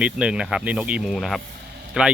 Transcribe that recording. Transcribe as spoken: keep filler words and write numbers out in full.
นิดนึงนะครับ นี่นกอีมูนะครับ ใกล้